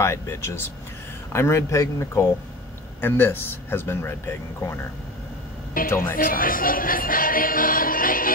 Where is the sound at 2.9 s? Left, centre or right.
Left.